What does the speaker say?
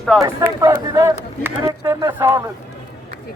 Destek verdiler, yüreklerine sağlık.